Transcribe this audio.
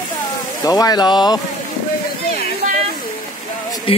楼外楼。鱼。